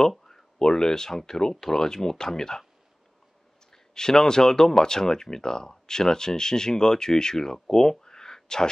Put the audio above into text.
원래의 상태로 돌아가지 못합니다. 신앙생활도 마찬가지입니다. 지나친 신심과 죄의식을 갖고